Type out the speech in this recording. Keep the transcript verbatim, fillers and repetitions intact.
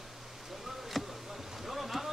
연어 만 원.